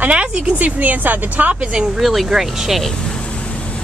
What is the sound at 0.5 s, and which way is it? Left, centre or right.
Speech, right.